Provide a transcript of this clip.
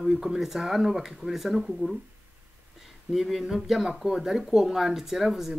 Bikomeretsa hano, bakikomeretsa no kuguru. Ni ibintu by'amakode, ariko uwo mwanditsi yaravuze.